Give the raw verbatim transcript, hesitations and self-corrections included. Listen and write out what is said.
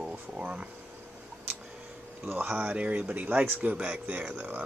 For him. A little hide area, but he likes to go back there though. I